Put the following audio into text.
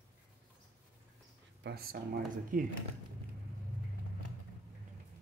Deixa eu passar mais aqui.